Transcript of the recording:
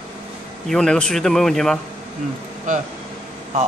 你用哪个数据都没问题吗？嗯。好。